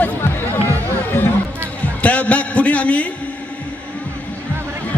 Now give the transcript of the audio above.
Te bekkune ami.